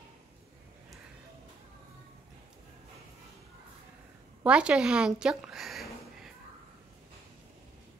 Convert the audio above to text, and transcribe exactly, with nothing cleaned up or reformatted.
Quá trời hàng chất.